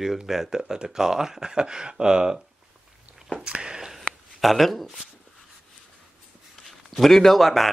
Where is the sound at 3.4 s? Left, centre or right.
Right.